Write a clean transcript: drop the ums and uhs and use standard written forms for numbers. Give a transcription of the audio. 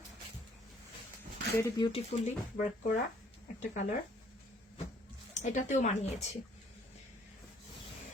Very beautifully work করা একটা colour, এটাতেও মানিয়েছে।